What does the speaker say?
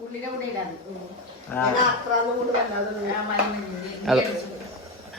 ആക്രാന്തം കൊണ്ട് വല്ലാതെ. അത്.